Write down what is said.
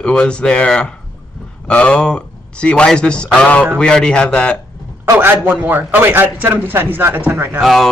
Was there? Oh, see, why is this? Oh, we already have that. Oh, add one more. Oh, wait, set him to 10. He's not at 10 right now.